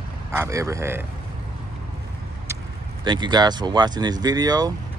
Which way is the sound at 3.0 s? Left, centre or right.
Centre.